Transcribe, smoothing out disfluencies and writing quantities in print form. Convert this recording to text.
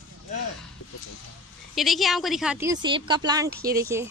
ये देखिए आपको दिखाती हूँ सेब का प्लांट। ये देखिए।